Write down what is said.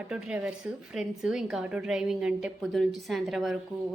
Auto drivers friends. ఇంకా auto driving అంటే పొద్దు నుంచి సాయంత్రం వరకు.